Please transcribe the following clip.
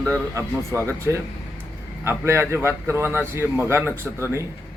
અંદર આપનું સ્વાગત છે. આપણે આજે વાત કરવાના છીએ મઘા નક્ષત્રની.